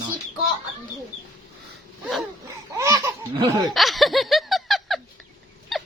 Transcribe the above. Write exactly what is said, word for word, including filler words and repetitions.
สิบเกาะถูก